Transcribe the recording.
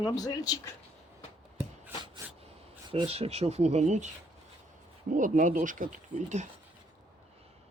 Абзельчик. Теж, якщо фугануть, ну, одна дошка тут вийде.